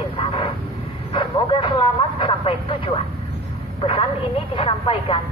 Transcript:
Lintas. Semoga selamat sampai tujuan. Pesan ini disampaikan.